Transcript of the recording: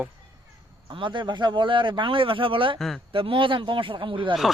আমাদের ভাষা বলে আর বাংলায় ভাষা বলে। তো মহাজান তোমার সাথে কাম করি।